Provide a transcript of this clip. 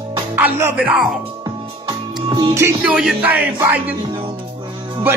I love it all. Keep doing your thing, Viking. But